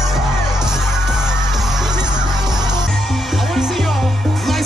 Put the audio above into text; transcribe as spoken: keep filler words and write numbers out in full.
I wanna see y'all.